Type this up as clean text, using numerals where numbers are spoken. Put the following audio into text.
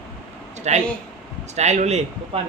Style style ઓલી પપ્પા.